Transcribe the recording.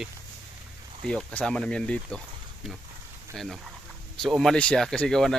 Tiyok, kasama namin yan dito, no? Ayan, no? So umalis siya kasi gawa ng